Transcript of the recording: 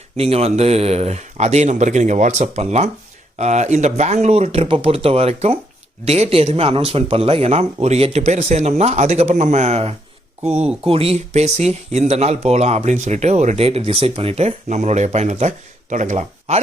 நீங்கள் வந்து அதே நம்பருக்கு நீங்கள் வாட்ஸ்அப் பண்ணலாம். இந்த பெங்களூர் ட்ரிப்பை பொறுத்த வரைக்கும் டேட் எதுவுமே அனௌன்ஸ்மெண்ட் பண்ணல. ஏன்னா ஒரு 8 பேர் சேர்ந்தோம்னா அதுக்கப்புறம் நம்ம கூடி பேசி இந்த நாள் போகலாம் அப்படின்னு சொல்லிட்டு ஒரு டேட்டை டிசைட் பண்ணிவிட்டு நம்மளுடைய பயணத்தை தொடங்கலாம்.